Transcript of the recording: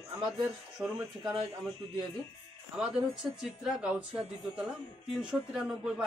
আমাদের শোরুমের ঠিকানা আমি একটু দিয়ে দিই। আমাদের হচ্ছে চিত্রা গাউছিয়া দ্বিতীয়তলা 393 বা।